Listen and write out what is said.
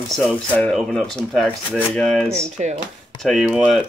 I'm so excited to open up some packs today, guys. Me too. Tell you what,